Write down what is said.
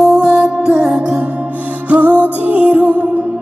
왔다가 어디로.